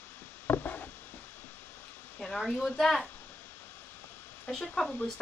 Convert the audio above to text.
Can't argue with that. I should probably stop.